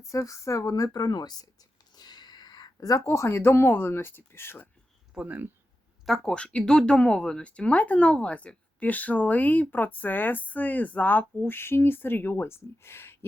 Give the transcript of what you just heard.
Це все вони приносять. Закохані, домовленості пішли по ним. Також ідуть домовленості. Майте на увазі, пішли процеси запущені серйозні.